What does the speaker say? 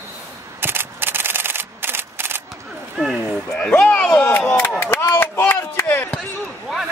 Bello. Bravo! Bravo, Porce!